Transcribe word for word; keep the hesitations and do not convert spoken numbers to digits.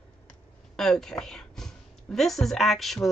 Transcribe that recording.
Okay, this is actually